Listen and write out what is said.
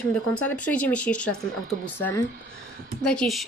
Do końca, ale przejdziemy się jeszcze raz tym autobusem. Do jakiejś